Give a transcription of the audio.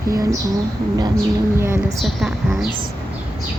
Yun oh, ang dami ng yelo sa taas.